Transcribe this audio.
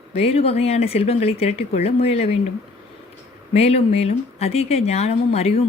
வேறு வகையான செல்வங்களை திரட்டிக்கொள்ள முயல வேண்டும். மேலும் மேலும் அதிக ஞானமும் அறிவும்.